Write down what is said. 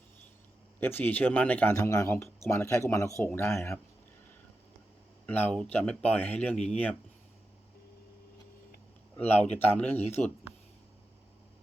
FC เชื่อมั่นในการทำงานของกุมารแค่กุมารโขงได้ครับ เราจะไม่ปล่อยให้เรื่องนี้เงียบ เราจะตามเรื่องถึงที่สุด